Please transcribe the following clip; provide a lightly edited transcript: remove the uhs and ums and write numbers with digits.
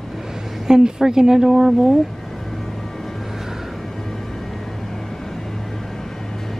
And freaking adorable.